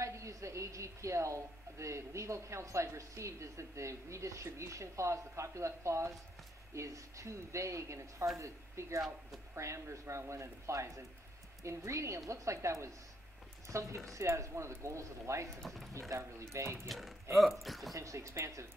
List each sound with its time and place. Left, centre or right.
0.0 s a woman's voice: right
15.6 s speech: centre
16.1 s a woman's voice: right
17.4 s speech: centre
17.9 s a woman's voice: right